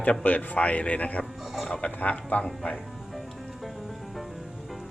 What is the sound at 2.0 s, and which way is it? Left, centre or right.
Speech, left.